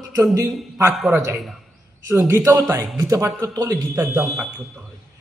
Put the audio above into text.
চণ্ডী পাঠ করা যায় না। সুতরাং গীতাও তাই, গীতা পাঠ করতে হলে গীতার দাম পাঠ করতে হয়।